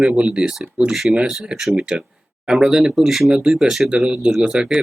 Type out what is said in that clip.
বলে দিয়েছে, পরিসীমা আছে 100 মিটার। আমরা জানি পরিসীমা দুই পাশে দৈর্ঘ্য থাকে।